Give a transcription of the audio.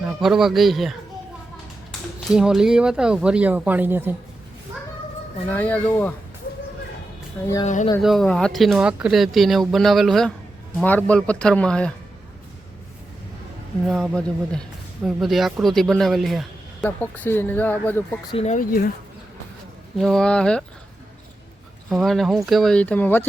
આ ભરવા ગઈ છે. સિંહો લઈ આવ્યા હતા, હવે ભરી આવે પાણી ત્યાંથી. અને અહીંયા જુઓ, અહીંયા હે ને જો હાથીનો આકૃતિ ને એવું બનાવેલું છે, માર્બલ પથ્થરમાં છે. આ બાજુ બધી બધી આકૃતિ બનાવેલી છે. પક્ષી ને જો આ બાજુ પક્ષીને આવી ગયું છે. જો આ છે, હવે આને શું કહેવાય એ તમે વાંચી.